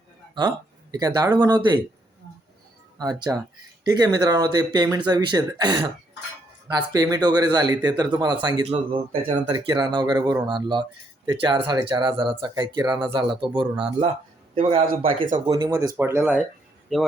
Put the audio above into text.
हां, हे काय डाळ बनवते? अच्छा, ठीक आहे मित्रांनो. ते पेमेंटचा विषय, आज पेमेंट वगैरे झाली ते तर तुम्हाला सांगितलं होतं. त्याच्यानंतर किराणा वगैरे भरून आणला. ते 4-4.5 हजाराचा काही किराणा झाला, तो भरून आणला. ते बघा, अजून बाकीचा गोणीमध्येच पडलेला आहे. ते बघा.